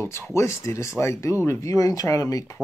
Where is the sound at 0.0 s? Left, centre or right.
Left.